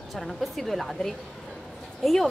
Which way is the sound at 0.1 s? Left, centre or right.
Centre.